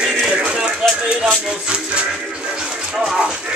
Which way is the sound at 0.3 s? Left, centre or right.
Right.